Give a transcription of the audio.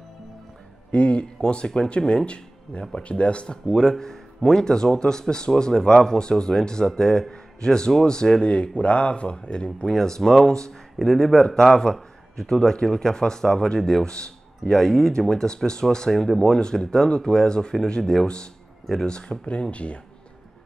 E, consequentemente, né, a partir desta cura, muitas outras pessoas levavam os seus doentes até Jesus, ele curava, ele impunha as mãos, ele libertava de tudo aquilo que afastava de Deus. E aí, de muitas pessoas saíam demônios gritando: "Tu és o Filho de Deus." Ele os repreendia.